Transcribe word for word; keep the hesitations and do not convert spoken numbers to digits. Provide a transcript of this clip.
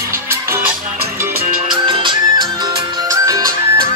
(no speech)